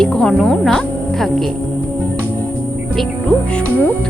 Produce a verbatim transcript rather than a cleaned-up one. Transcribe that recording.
ঘন না থাকে, একটু স্মুথ।